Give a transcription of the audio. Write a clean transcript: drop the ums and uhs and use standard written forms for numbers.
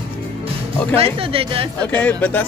Okay. But I still did good. Okay, but that's.